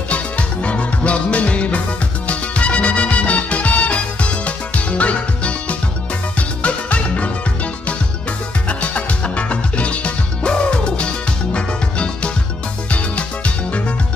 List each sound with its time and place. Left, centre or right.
0.1 s music: left
8.6 s music: left